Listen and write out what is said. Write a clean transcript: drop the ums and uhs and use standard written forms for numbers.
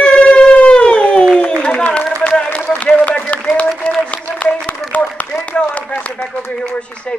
Hang on, I'm gonna put Kayla back here. Kayla did it. She's amazing performer. Here you go. I'll pass it back over here where she's safe.